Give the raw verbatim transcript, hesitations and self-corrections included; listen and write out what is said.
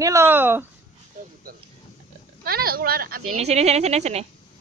Ini loh. Mana gak keluar apinya? Sini, sini, sini, sini, sini.